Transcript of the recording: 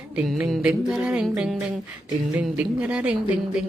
ดึงดึงดึงดึงดึงดึงดึงดึงดึงดึงดึงดึง.